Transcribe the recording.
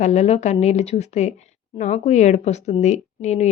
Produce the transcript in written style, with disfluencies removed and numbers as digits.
కళ్ళలో కన్నీళ్లు చూస్తే నాకు ఏడుపొస్తుంది. నేను.